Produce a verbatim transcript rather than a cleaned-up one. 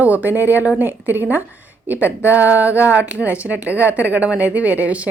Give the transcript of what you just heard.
Open ఏరియాలోనే తిరిగినా ఈ పెద్దగా వాటికి నచ్చినట్లుగా తిరగడం అనేది వేరే విషయం.